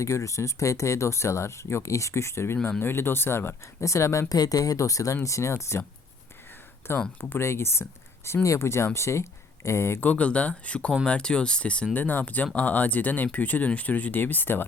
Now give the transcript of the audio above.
Görürsünüz PTE dosyalar, yok iş güçtür bilmem ne, öyle dosyalar var. Mesela ben PTH dosyaların içine atacağım. Tamam, bu buraya gitsin. Şimdi yapacağım şey Google'da şu Convertio sitesinde ne yapacağım? AAC'den MP3'e dönüştürücü diye bir site var.